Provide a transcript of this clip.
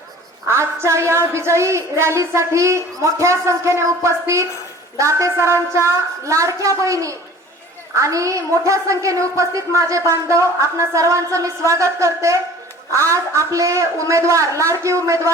आजच्या या विजयी रॅलीसाठी मोठ्या संख्येने उपस्थित दाते सरांच्या लाडक्या बहिणी आणि मोठ्या संख्येने उपस्थित माझे बांधव, आपणा सर्वांचं मी स्वागत करते. आज आपले उमेदवार, लाडके उमेदवार.